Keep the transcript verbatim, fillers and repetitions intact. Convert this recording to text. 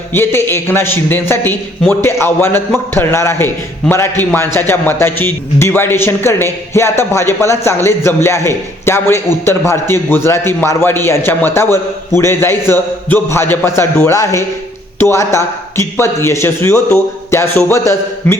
येथे एकनाथ शिंदेसाठी मोठे आव्हानात्मक ठरणार आहे. मराठी माणसाच्या मताची डिवायडेशन करणे हे आता भाजपाला चांगले जमले आहे. त्यामुळे उत्तर भारतीय, गुजराती, मारवाडी यांच्या मतावर पुढे जायचं जो भाजपाचा डोळा आहे तो आता कितपत यशस्वी होतो. त्यासोबतच मी.